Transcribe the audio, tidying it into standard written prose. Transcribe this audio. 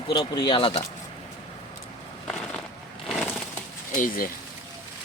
পুরোপুরি আলাদা। এই যে।